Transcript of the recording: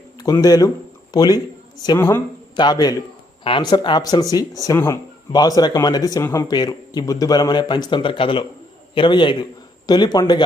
కుందేలు, పులి, సింహం, తాబేలు. Answer option C సింహం. బాసురకం అనేది సింహం పేరు ఈ బుద్ధిబలం అనే పంచతంత్ర కథలో. 25. తొలి పండుగ.